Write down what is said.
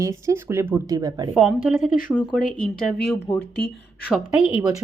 এসেছি স্কুলে ভর্তির ব্যাপারে। ফর্ম তোলা থেকে শুরু করে ইন্টারভিউ, ভর্তি সবটাই এই বছর।